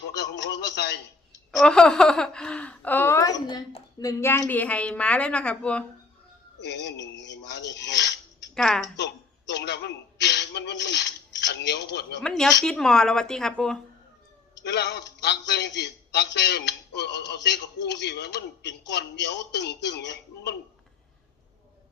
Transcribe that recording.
มันก็ผมมาใส่ โอ้ โอ้ยหนึ่งอย่างดีให้หมาเลยเนาะค่ะปู่ เออหนึ่งไอ้หมานี่ ค่ะ ต้มแล้วมันเปียมันอันเหนียวโพดครับ มันเหนียวติดหม้อแล้วว่าติค่ะปู่ เวลาเขาตักใส่จังซี่ตักใส่เอาใส่กระปุกสิมันเป็นก้อนเหนียวตึงๆไหมมัน